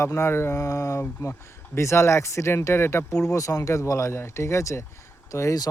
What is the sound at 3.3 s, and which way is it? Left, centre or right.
Speech, left.